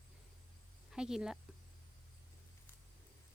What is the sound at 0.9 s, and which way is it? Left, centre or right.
Speech, centre.